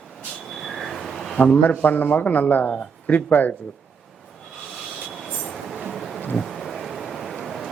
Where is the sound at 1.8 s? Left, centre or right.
Left.